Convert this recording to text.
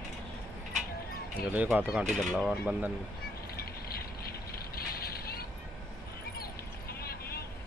चलो एक हाथ कांटी धर ला और बंधन।